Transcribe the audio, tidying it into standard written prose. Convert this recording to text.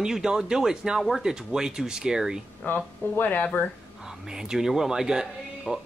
You don't do it. It's not worth it. It's way too scary. Oh, well, whatever. Oh, man, Junior, what am I going to... Oh.